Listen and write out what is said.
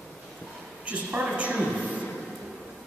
Which is part of truth.